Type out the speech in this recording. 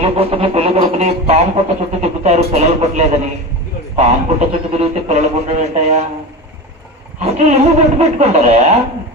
కూతుర్ని పెళ్లి కొడుకుని పాము పుట్ట చుట్టూ తిప్పుతారు, పిల్లలు పుట్టలేదని. పాము పుట్ట చుట్టూ తిరిగితే పిల్లలు పుట్టడం ఏంటయ్యా? అసలు ఎందుకు బొట్టు పెట్టుకుంటారా?